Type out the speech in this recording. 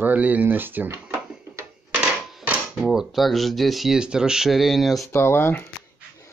Параллельности. Вот. Также здесь есть расширение стола.